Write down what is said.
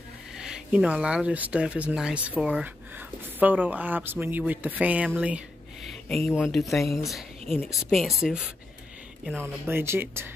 You know, a lot of this stuff is nice for photo ops when you're with the family and you want to do things inexpensive and on a budget.